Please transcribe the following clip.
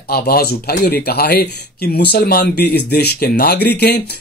आवाज उठाई और ये कहा है कि मुसलमान भी इस देश के नागरिक हैं।